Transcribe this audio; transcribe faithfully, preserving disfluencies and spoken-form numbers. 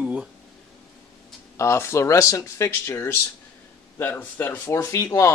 Uh, fluorescent fixtures that are that are four feet long.